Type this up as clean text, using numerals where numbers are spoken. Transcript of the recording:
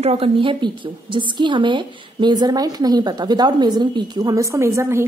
Draw करनी है PQ, जिसकी हमें मेजरमेंट नहीं पता। Without measuring PQ हम इसको मेजर नहीं।